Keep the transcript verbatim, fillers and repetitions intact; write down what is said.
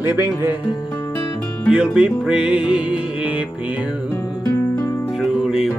Living there, you'll be free if you truly.